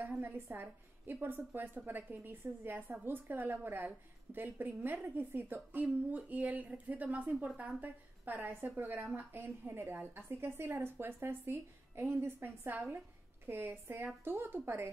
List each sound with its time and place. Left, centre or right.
0.2 s a woman's voice: right